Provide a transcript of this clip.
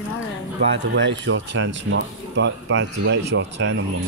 By the way, it's your turn tomorrow. By the way, it's your turn on Monday.